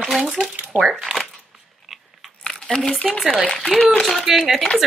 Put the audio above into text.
Dumplings with pork. And these things are like huge looking. I think these